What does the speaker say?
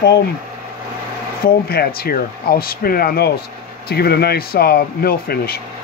Foam pads here. I'll spin it on those to give it a nice mill finish.